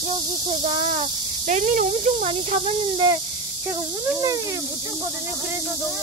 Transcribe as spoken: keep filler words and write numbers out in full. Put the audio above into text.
여기 제가 매미를 엄청 많이 잡았는데 제가 우는 매미를 못 잡거든요. 그래서 너무.